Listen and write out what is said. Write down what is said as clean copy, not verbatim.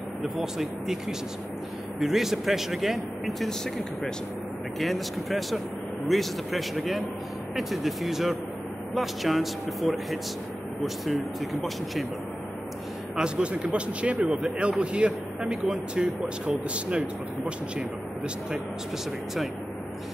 The velocity decreases. We raise the pressure again into the second compressor. Again, this compressor raises the pressure again into the diffuser. Last chance before it hits, goes through to the combustion chamber. As it goes in the combustion chamber, we have the elbow here, and we go into what's called the snout of the combustion chamber for this type, specific type.